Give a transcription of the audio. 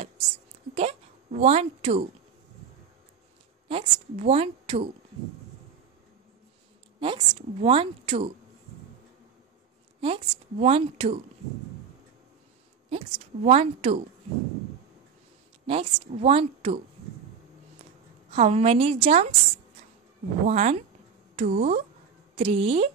Okay, 1, 2. Next 1, 2. Next 1, 2. Next 1, 2. Next 1, 2. Next 1, 2. How many jumps? 1, 2, 3.